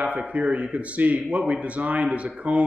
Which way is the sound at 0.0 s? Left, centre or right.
Right.